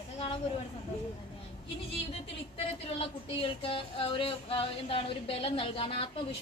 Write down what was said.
അത് കാണുമ്പോൾ ഒരുപാട് സന്തോഷം തന്നെയാണ്. ഇനി ജീവിതത്തിൽ ഇത്തരത്തിലുള്ള കുട്ടികൾക്ക് ഒരു എന്താണ് ഒരു ബലം നൽകാൻ, ആത്മവിശ്വാസം.